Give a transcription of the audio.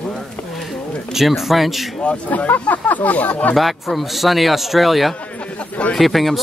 Jim French, back from sunny Australia, keeping himself.